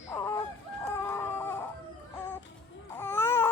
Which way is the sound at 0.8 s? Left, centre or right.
Centre.